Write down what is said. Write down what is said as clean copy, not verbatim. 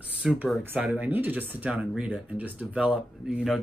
Super excited. I need to just sit down and read it and just develop, you know,